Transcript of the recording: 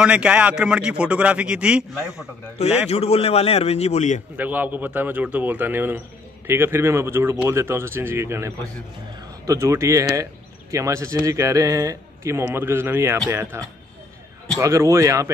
उन्होंने क्या है, आक्रमण की फोटोग्राफी की थी। Live photography. तो ये झूठ बोलने वाले हैं अरविंद जी, बोलिए। देखो आपको पता है मैं झूठ तो बोलता नहीं हूँ, ठीक है, फिर भी मैं झूठ बोल देता हूँ सचिन जी के कहने पर। तो झूठ ये है कि हमारे सचिन जी कह रहे हैं कि मोहम्मद गजनवी यहाँ पे आया था, तो अगर वो यहाँ पे